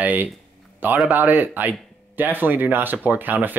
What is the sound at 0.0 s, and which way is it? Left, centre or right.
Speech, right.